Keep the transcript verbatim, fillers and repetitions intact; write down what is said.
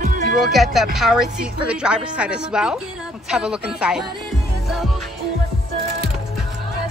You will get the power seat for the driver's side as well. Let's have a look inside.